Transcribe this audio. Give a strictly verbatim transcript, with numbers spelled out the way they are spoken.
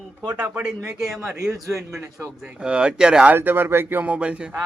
ફોટા પડીને મેં કે એમાં રીલ્સ જોઈને મને શોખ જાય. અ, અત્યારે હાલ તમારી પાસે કયો મોબાઈલ છે? આ.